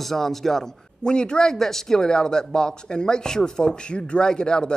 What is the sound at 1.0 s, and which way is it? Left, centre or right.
Speech, centre.